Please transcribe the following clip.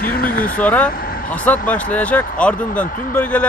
20 gün sonra hasat başlayacak. Ardından tüm bölgeler.